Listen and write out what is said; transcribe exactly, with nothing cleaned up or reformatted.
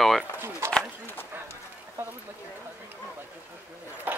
Know it. Dude, honestly, I thought that was like your cousin who like just was really.